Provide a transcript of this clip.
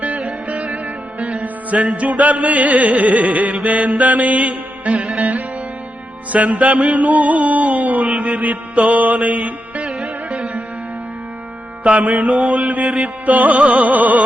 செஞ்சுடர்வேல் வேந்தனை செந்தமிழ் நூல் விரித்தோனை தமிழ்நூல் விரித்தோனை.